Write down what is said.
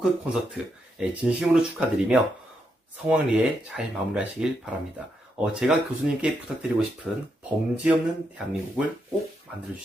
콘서트 진심으로 축하드리며 성황리에 잘 마무리하시길 바랍니다. 제가 교수님께 부탁드리고 싶은 범죄 없는 대한민국을 꼭 만들어주시기.